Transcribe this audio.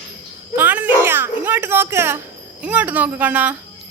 കാണുന്നില്ല. ഇങ്ങോട്ട് നോക്ക്, ഇങ്ങോട്ട് നോക്ക് കണ്ണാ.